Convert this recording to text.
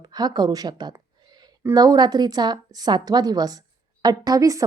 हा करू शकतात. नवरात्रीचा सातवा दिवस 28.